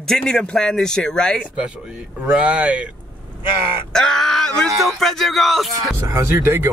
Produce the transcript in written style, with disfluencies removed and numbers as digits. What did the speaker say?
Didn't even plan this shit, right? Especially, right. We're still friendship goals! So how's your day going?